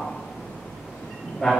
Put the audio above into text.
Và.